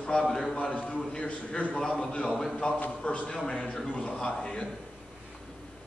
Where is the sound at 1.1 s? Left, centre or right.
Centre.